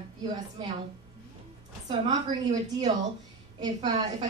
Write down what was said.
U.S. mail. So I'm offering you a deal. If I